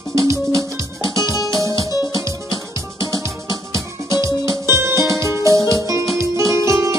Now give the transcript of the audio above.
(no speech)